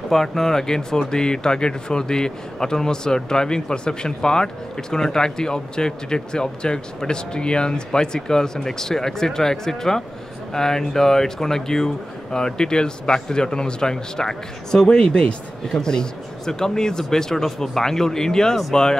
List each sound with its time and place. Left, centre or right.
0.1 s speech: centre